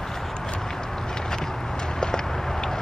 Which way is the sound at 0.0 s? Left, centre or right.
Centre.